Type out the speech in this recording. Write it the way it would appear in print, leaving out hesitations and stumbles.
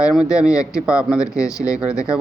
পায়ের মধ্যে আমি একটি পা আপনাদেরকে সেলাই করে দেখাবো।